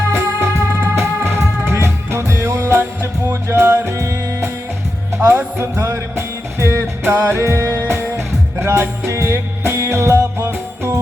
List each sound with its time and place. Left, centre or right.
0.1 s music: right
5.1 s speech: right
5.5 s music: right